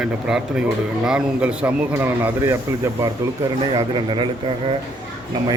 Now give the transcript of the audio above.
என்ற பிரார்த்தனையோடு நான் உங்கள் சமூக நலன் அதிரை அப்துல் ஜப்பார் துல்கர்னைன் அதிர நிழலுக்காக நம்மை.